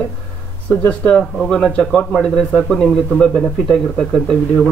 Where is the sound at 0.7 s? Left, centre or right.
Centre.